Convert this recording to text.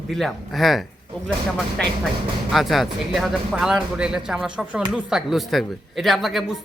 দিলাম, ওগুলো চামড়া টাইট থাকবে। আচ্ছা আচ্ছা। এগুলো হচ্ছে পালার করে, এগুলো চামড়া সবসময় লুজ থাকবে। লুজ থাকবে। এটা আপনাকে বুঝতে।